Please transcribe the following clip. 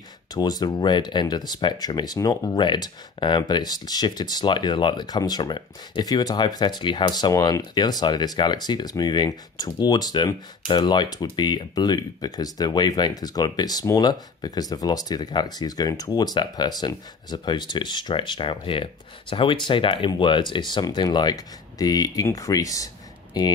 towards the red end of the spectrum. It's not red, but it's shifted slightly the light that comes from it. If you were to hypothetically have someone at the other side of this galaxy that's moving towards them, the light would be blue because the wavelength has got a bit smaller because the velocity of the galaxy is going towards that person as opposed to it's stretched out here. So how we'd say that in words is something like the increase in